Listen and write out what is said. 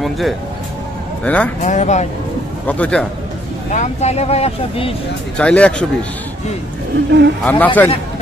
যে, তাই না? হ্যাঁ ভাই। কত এটা? দাম চাইলে ভাই 120। চাইলে 120। জি। আর না চাইলে?